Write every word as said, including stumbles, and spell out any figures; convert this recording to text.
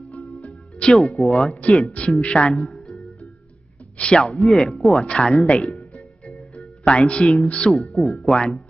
旧国见青山。晓月过残垒，繁星宿故关。